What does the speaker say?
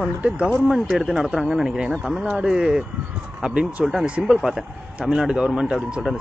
வந்துட்டு கவர்மெண்ட் எடுத்து நடத்துகிறாங்கன்னு நினைக்கிறேன். ஏன்னா தமிழ்நாடு அப்படின்னு சொல்லிட்டு அந்த சிம்பிள் பார்த்தேன், தமிழ்நாடு கவர்மெண்ட் அப்படின்னு சொல்லிட்டு அந்த.